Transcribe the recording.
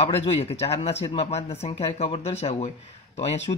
આપણે જોઈએ કે 4ના છેદમાં 5ના સંખ્યા રેખા પર દર્શાવવું હોય તો અહીંયા શું?